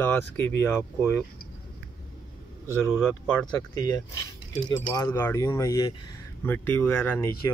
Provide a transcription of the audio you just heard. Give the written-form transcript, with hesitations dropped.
Glass की भी आपको ज़रूरत पड़ सकती है, क्योंकि बाज़ गाड़ियों में ये मिट्टी वगैरह नीचे।